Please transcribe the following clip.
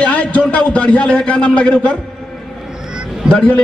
आज जोनटा वो दढ़िया ले का नाम लगे ओकर दढ़िया।